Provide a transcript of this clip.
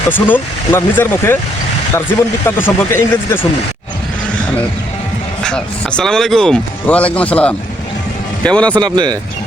তো শুনুন ওনার নিজের মুখে তার জীবন বৃত্তান্ত সম্পর্কে ইংরেজিতে শুনুন। আসসালামু আলাইকুম। ওয়ালাইকুম আসসালাম। কেমন আছেন আপনি?